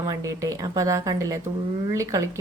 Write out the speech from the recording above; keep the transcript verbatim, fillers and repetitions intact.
വേണ്ടിയിട്ടേ. അപ്പോൾ അതാ കണ്ടില്ലേ, തുള്ളി കളിക്കും.